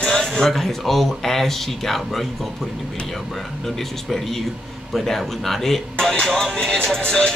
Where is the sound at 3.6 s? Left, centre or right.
Centre.